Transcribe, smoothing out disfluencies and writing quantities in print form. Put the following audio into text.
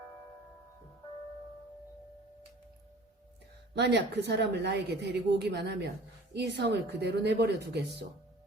만약 그 사람을 나에게 데리고 오기만 하면 이 성을 그대로 내버려 두겠소.